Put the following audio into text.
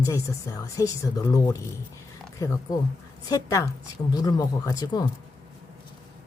앉아 있었어요. 셋이서 널널이. 그래갖고 셋 다 지금 물을 먹어가지고.